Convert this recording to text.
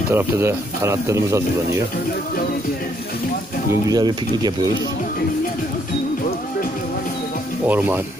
Bu tarafta da kanatlarımız hazırlanıyor. Bugün güzel bir piknik yapıyoruz. Orman.